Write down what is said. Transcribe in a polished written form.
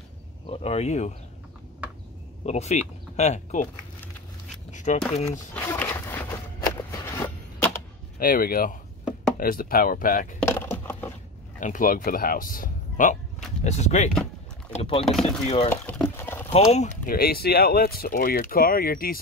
What are you? Little feet. Huh, cool. Instructions. There we go. There's the PowerPack and plug for the house. Well, this is great. You can plug this into your home, your AC outlets, or your car, your DC.